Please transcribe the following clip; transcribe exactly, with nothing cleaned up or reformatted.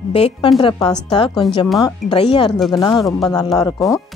Back பண்ணுற pasta கொஞ்சமாக ட்ரையாக இருந்ததுன்னா ரொம்ப நல்லாயிருக்கும்.